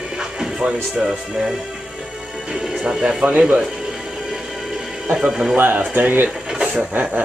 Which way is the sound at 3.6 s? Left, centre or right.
Centre.